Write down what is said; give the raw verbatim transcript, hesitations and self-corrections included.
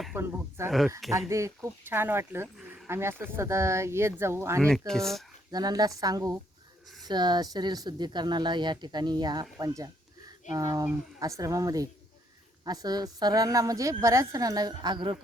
पण भोगचा. ओके. अगदी खूप छान वाटलं. आम्ही असं सदा येत जाऊ, अनेक नक्कीच. जणांना सांगू श- शरीर शुद्धीकरणाला या ठिकाणी या पंचा अम, आश्रमामध्ये असं सरांना म्हणजे बऱ्याच जणांना आग्रह.